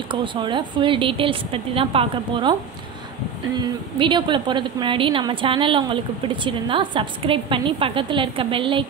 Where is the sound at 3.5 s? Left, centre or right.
Centre.